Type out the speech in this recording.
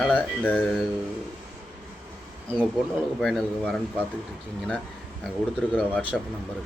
அதனால் இந்த உங்கள் பொண்ணுங்களுக்கு பையனுக்கு வரேன்னு பார்த்துக்கிட்டு இருக்கீங்கன்னா, நான் கொடுத்துருக்குற வாட்ஸ்அப் நம்பருக்கு.